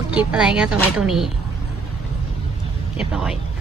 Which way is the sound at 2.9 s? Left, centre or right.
Centre.